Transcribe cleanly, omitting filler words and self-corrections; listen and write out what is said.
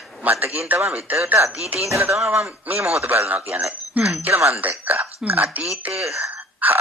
මතකයෙන් තමයි මෙතනට අතීතයේ ඉඳලා තමයි මම මේ මොහොත බලනවා කියන්නේ කියලා මම දැක්කා. අතීතයේ.